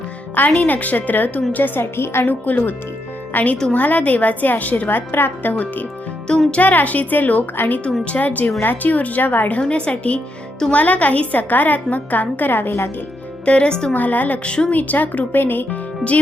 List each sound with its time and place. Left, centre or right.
0.3 s a woman's voice: left
1.5 s a woman's voice: left
2.2 s a woman's voice: left
7.5 s a woman's voice: left
8.2 s a woman's voice: left
9.5 s a woman's voice: left
13.4 s speech: left
13.9 s a woman's voice: left
14.4 s speech: left
14.7 s a woman's voice: left
15.3 s a woman's voice: left